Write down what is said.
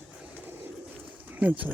It's